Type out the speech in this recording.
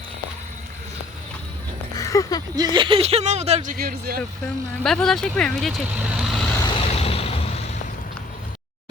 Yana fotoğraf çekiyoruz ya. Ben fotoğraf çekmiyorum, video çekiyorum.